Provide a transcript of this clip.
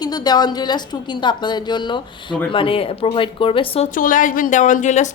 কিন্তু দেওয়ান জুয়েলার্স 2 কিন্তু আপনাদের জন্য মানে প্রোভাইড করবে। সো চলে আসবেন দেওয়ান জুয়েলার্স।